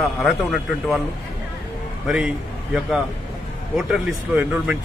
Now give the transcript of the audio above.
అర్హత ఉన్నటువంటి వాళ్ళు మరి ఈ యొక్క ఓటర్ లిస్టులో ఎన్రోల్మెంట్.